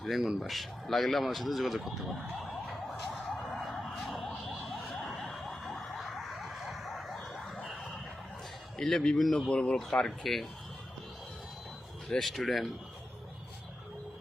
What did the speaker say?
Rangoon বাঁশ লাগলে আমাদের সাথে যোগাযোগ করতে পারেন। এলে বিভিন্ন বড় বড় পার্কে, রেস্টুরেন্ট।